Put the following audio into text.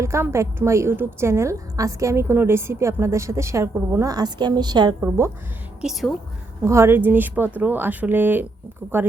Welcome back to my YouTube channel. আজকে আমি কোনো রেসিপি আপনাদের সাথে শেয়ার করব না। আজকে আমি শেয়ার করব কিছু ঘরের জিনিসপত্র। আসলে কুকারি।